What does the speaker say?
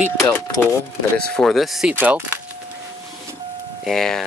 Seatbelt pull that is for this seatbelt. And